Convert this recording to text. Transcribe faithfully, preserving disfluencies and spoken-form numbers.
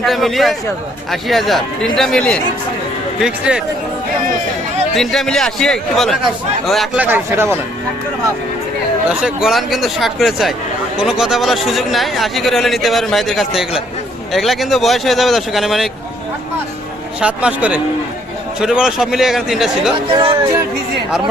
তিনটা মিলিয়ে আশি হাজার। তিনটা মিলিয়ে ফিক্সড রেট, তিনটা মিলিয়ে আশি, কি বলেন? ও এক লাখ আশি, সেটা বলেন। দর্শক, গলান কিন্তু ষাট করে চাই, কোনো কথা বলার সুযোগ নাই। আশি করে হলে নিতে পারেন ভাইদের কাছ থেকে। এগুলা এগুলা কিন্তু বয়স হয়ে যাবে দর্শক আনুমানিক সাত মাস করে। ছোট বড় সব মিলিয়ে এখানে তিনটা ছিল। আর।